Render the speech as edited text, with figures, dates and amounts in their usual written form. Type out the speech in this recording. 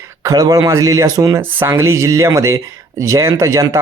खळबळ माजलेली असून सांगली जिल्ह्यामध्ये जयंत जनता.